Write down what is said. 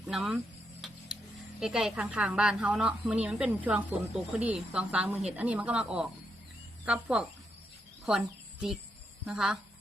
น้ำ ใกล้ๆข้างๆบ้านเฮาเนาะมื้อนี้มันเป็นช่วงฝนตกพอดี2-3มื้อเห็ดอันนี้มันก็มักออก กับพวก คอนจิกนะคะ